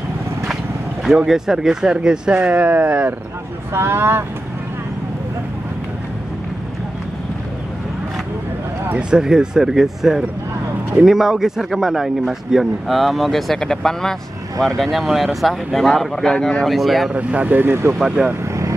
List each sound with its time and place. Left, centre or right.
1.0 s speech: centre
3.7 s speech: right
9.1 s a man's voice: centre
17.1 s speech: centre
18.2 s speech: centre